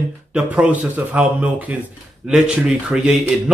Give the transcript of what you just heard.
The process of how milk is literally created.